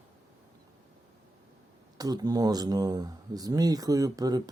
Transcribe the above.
Тут можна змійкою.